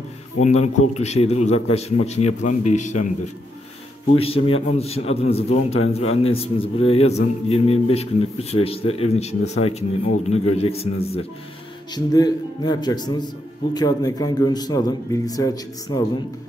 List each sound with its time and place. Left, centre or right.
0.4 s a man's voice: left
4.1 s a man's voice: left
11.9 s a man's voice: centre